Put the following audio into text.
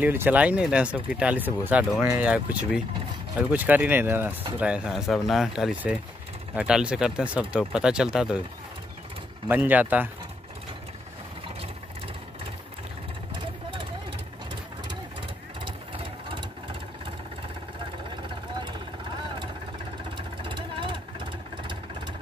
चला ही नहीं रहे सब की टाली से भूसा ढोए या कुछ भी, अभी कुछ कर ही नहीं रहे हैं सब ना टाली से। टाली से करते हैं सब तो पता चलता तो बन जाता।